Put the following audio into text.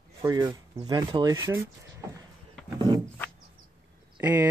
For your ventilation. And